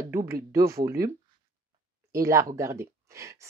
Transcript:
Double de volume. Et là, regardez.